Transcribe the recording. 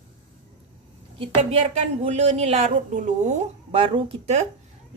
Kita biarkan gula ni larut dulu, baru kita